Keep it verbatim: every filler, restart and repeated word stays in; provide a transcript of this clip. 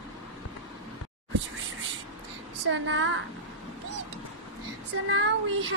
So now, so now we have.